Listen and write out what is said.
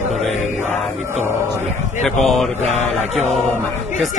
Della vittoria, te porga la chioma che.